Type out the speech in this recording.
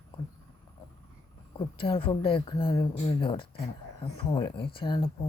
കുട്ടികൾ ഫുഡ് കഴിക്കണ ഒരു വീഡിയോ എടുത്താണ്. അപ്പോൾ ഓല് കഴിച്ചാണ്ട്.